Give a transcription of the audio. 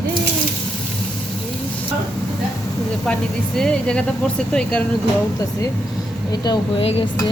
পানি দিছে, এই জায়গাটা পড়ছে তো এই কারণে ধোয়া উঠতেছে। এটাও হয়ে গেছে।